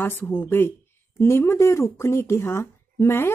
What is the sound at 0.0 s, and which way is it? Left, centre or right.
Speech, left.